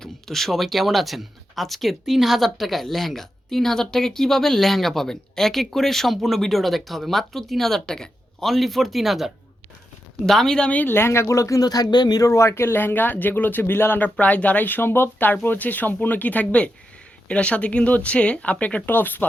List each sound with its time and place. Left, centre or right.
0.0 s speech: centre
8.4 s speech: centre
10.2 s speech: centre
10.7 s speech: left
10.9 s speech: left
12.7 s speech: left
14.2 s speech: left
15.4 s speech: left
18.9 s speech: left